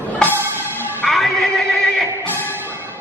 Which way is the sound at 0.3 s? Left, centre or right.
Right.